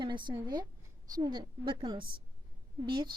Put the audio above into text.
Demesin diye. Şimdi bakınız. 1.